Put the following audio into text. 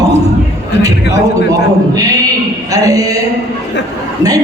బాగోదు బాగోదు. అరే.